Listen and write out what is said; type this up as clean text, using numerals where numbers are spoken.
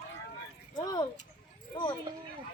นู่นนู่น